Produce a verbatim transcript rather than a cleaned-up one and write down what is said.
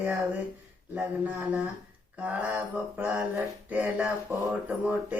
यावे लग्नाला. काळा भोपळा लट्टेला पोट मोठे.